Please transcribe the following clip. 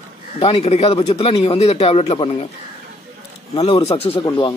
Tonic கிடைக்காத பட்சத்தில் நீங்கள் வந்து இதை டேப்லெட்டில் பண்ணுங்கள், நல்ல ஒரு சக்ஸஸை கொண்டு வாங்க.